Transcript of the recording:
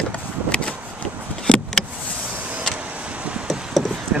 And